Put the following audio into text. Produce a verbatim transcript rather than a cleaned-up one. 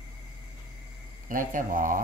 Lấy cái vỏ.